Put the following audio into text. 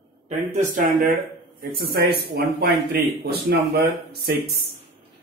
10th standard exercise 1.3 question number 6.